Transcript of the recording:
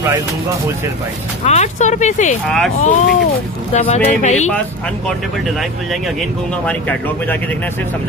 Price दूंगा, wholesale price. 800 रुपए से। 800 रुपए के प्राइस। इसमें मेरे पास अनकाउंटेबल डिजाइन मिल जाएंगे। अगेन कहूंगा, हमारी कैटलॉग में जाके देखना है, सिर्फ समझा।